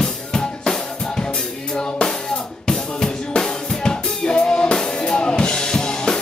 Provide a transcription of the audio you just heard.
Looking like a tramp, like a video man. Can't believe you woman, can I be your man?